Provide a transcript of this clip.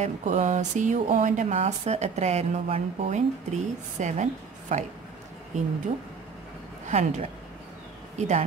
CuOന്റെ mass എത്രയായിരുന്നു? 1.375 into 100. ഇതാണ്.